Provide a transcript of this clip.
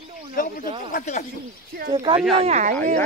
내가 볼때 똑같아가지고. 저 깜냥이 아니에요.